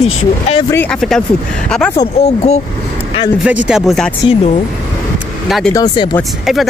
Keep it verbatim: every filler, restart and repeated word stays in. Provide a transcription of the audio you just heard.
Fish, every African food, apart from ugu and vegetables that you know that they don't sell, but every other.